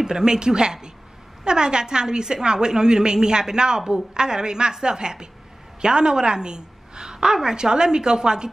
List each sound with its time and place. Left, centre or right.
0.0 s a woman's voice: right